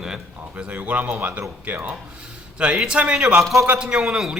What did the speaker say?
그래서 요걸 한번 만들어 볼게요. 자, 1차 메뉴 markup 같은 경우는 우리